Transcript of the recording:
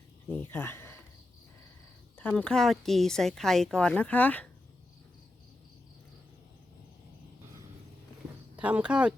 นี่ค่ะ ทำข้าวจี่ใส่ไข่ก่อนนะคะ ทำข้าว